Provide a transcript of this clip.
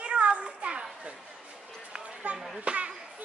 Quiero agüita.